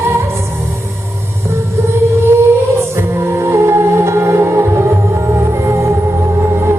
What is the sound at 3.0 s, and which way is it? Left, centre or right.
Music, right.